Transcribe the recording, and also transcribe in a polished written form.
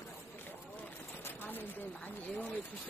다음에 이제 많이 애용해 주시고.